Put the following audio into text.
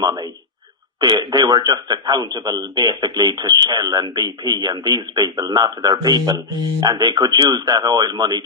Money. They were just accountable basically to Shell and BP and these people, not to their people. And they could use that oil money.